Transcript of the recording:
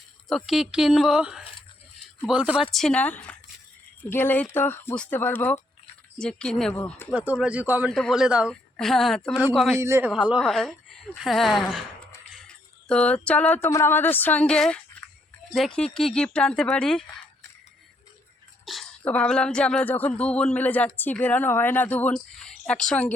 তো কি কিনবো বলতে পারছি না, গেলেই তো বুঝতে পারবো যে কি নেব। বা তোমরা যদি কমেন্টে বলে দাও। হ্যাঁ, তোমরা কমেন্ট নিলে ভালো হয়। হ্যাঁ, তো চলো তোমরা আমাদের সঙ্গে, দেখি কি গিফট আনতে পারি। তো ভাবলাম যে আমরা যখন দু বোন মিলে যাচ্ছি, বেরানো হয় না দু বোন একসঙ্গে।